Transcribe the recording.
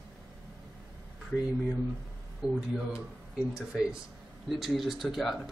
Premium audio interface. Literally just took it out the